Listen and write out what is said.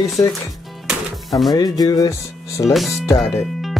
Basic. I'm ready to do this, so let's start it.